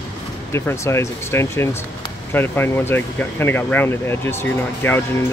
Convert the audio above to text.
Different size extensions. Try to find ones that kind of got rounded edges so you're not gouging into